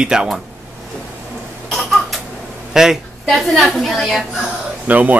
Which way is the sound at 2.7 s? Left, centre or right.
Centre.